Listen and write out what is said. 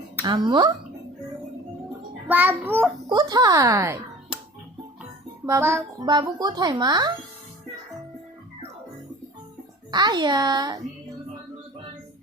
আম্মু। বাবু। কোথায় বাবু? বাবু কোথায় মা? আয়াত।